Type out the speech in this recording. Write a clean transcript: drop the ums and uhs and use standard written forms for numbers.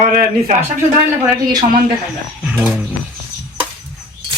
পাশাপাশি ধরলে পরে ঠিকই সমান দেখা যায়।